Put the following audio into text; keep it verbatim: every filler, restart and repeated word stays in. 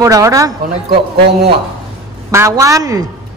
Mua đồ đó. Con nói cô, cô mua. Bà Oanh.